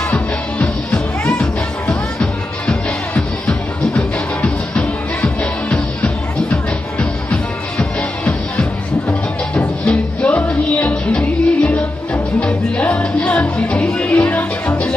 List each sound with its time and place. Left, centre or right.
0.1 s music: centre
9.5 s music: centre